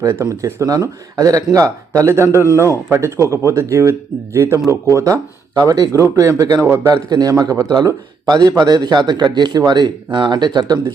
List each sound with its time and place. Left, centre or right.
0.2 s speech: right
8.3 s speech: right